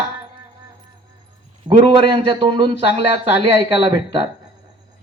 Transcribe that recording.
गुरुवर यांच्या तोंडून चांगल्या चाली ऐकायला भेटतात.